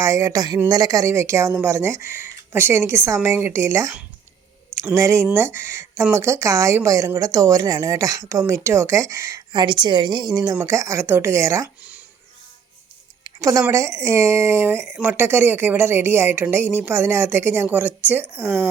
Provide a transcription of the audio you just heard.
കേട്ടോ. ഇന്നലെ കറി വെക്കാമെന്നും പറഞ്ഞ്, പക്ഷേ എനിക്ക് സമയം കിട്ടിയില്ല. അന്നേരം ഇന്ന് നമുക്ക് കായും പയറും കൂടെ തോരനാണ് കേട്ടോ. അപ്പം മുറ്റമൊക്കെ അടിച്ചു കഴിഞ്ഞ് ഇനി നമുക്ക് അകത്തോട്ട് കയറാം. അപ്പോൾ നമ്മുടെ മുട്ടക്കറിയൊക്കെ ഇവിടെ റെഡി ആയിട്ടുണ്ട്. ഇനിയിപ്പോൾ അതിനകത്തേക്ക് ഞാൻ കുറച്ച്